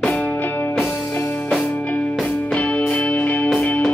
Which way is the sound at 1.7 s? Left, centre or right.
Left.